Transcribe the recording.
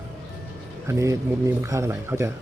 อันนี้มีมูลค่าเท่าไหร่เขาจะ